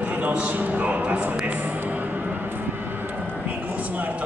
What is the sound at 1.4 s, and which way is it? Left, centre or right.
Vehicle, right.